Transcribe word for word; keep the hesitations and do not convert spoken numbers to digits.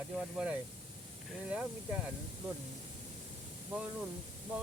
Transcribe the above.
ที่วัดบ่ได้ นี่แล้วมีแต่อันรุ่น บ่รุ่นบ่